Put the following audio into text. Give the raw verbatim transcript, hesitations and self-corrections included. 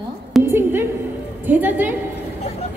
동생들? 제자들?